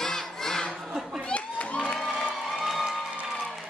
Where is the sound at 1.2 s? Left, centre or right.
Left.